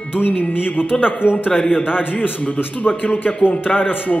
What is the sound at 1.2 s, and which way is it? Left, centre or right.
Speech, left.